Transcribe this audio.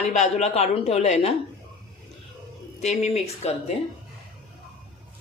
आणि बाजूला काढून ठेवलं आहे ना, ते मी मिक्स करते.